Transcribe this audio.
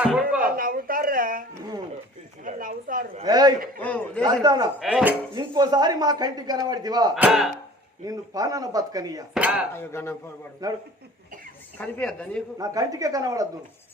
నవ్వుతారా? నవ్వుతారు. ఏయ్, దాస్తానా? ఇంకోసారి మా కంటికి కనబడితివా నిన్ను పానన బతకనియ్యా. అయ్యో గన్నం పొరపాటు. నడు. కనిపించద్దా నీకు? నా కంటికే కనబడద్దు.